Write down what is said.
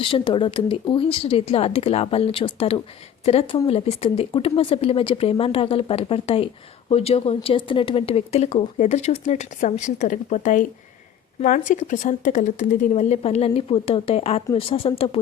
అదృష్టం తోడవుతుంది. ఊహించిన రీతిలో ఆర్థిక లాభాలను చూస్తారు. స్థిరత్వం లభిస్తుంది. కుటుంబ సభ్యుల మధ్య ప్రేమానురాగాలు బలపడతాయి. ఉద్యోగం చేస్తున్నటువంటి వ్యక్తులకు ఎదురు చూస్తున్నటువంటి సమస్యలు తొలగిపోతాయి. మానసిక ప్రశాంతత కలుగుతుంది. దీనివల్ల పనులన్నీ పూర్తవుతాయి. ఆత్మవిశ్వాసంతో.